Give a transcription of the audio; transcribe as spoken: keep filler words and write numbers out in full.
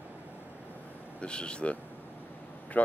This is the truck.